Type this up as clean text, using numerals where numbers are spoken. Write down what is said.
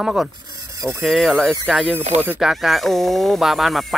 មកកូន។ OK ឥឡូវអេស្កាយើងកំពុងធ្វើការកាយអូបាទបានមក។